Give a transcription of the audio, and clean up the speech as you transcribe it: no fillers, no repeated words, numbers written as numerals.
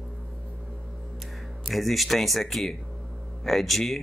Resistência aqui é de